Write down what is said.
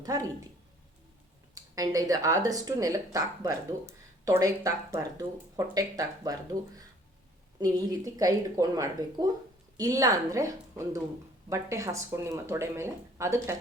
ರೀತಿ. ಆ್ಯಂಡ್ ಇದು ಆದಷ್ಟು ನೆಲಕ್ಕೆ ತಾಕಬಾರ್ದು, ತೊಡೆಗೆ ತಾಕಬಾರ್ದು, ಹೊಟ್ಟೆಗೆ ತಾಕಬಾರ್ದು. ನೀವು ಈ ರೀತಿ ಕೈ ಹಿಡ್ಕೊಂಡು ಮಾಡಬೇಕು. ಇಲ್ಲ ಅಂದರೆ ಒಂದು ಬಟ್ಟೆ ಹಾಸ್ಕೊಂಡು ನಿಮ್ಮ ತೊಡೆ ಮೇಲೆ ಅದಕ್ಕೆ ಟಚ್.